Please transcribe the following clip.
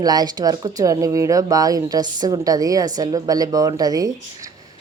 Last వరకు చూడండి video, బాగా ఇంట్రెస్ట్గా ఉంటుంది, అసలు భలే బాగుంటుంది.